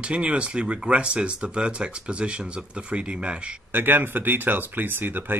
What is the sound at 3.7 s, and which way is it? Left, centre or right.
Speech, right.